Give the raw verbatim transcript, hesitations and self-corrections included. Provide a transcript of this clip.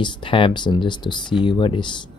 These tabs and just to see what is